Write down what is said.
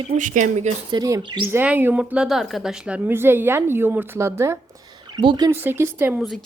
Çıkmışken bir göstereyim. Müzeyyen yumurtladı arkadaşlar. Müzeyyen yumurtladı. Bugün 8 Temmuz.